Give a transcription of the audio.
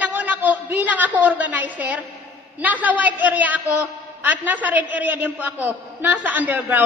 Bilang ako organizer, nasa white area ako at nasa red area din po ako, nasa underground.